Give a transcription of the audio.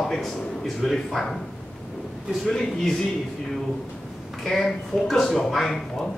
Topics is really fun. It's really easy if you can focus your mind on.